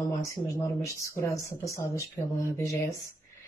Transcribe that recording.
Ao máximo as normas de segurança passadas pela DGS.